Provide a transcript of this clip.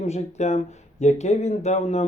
Життям, яке Він дав нам.